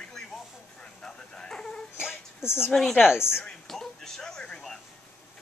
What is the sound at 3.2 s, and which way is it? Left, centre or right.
Speech, left.